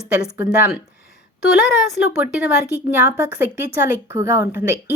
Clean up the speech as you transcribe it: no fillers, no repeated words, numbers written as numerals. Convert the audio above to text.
తెలుసుకుందాం. తులారాశిలో పుట్టిన వారికి జ్ఞాపక శక్తి చాలా ఎక్కువగా ఉంటుంది.